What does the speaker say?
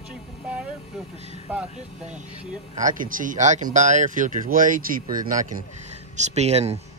Cheaper to buy air filters than buy this damn shit. I can buy air filters way cheaper than I can spend.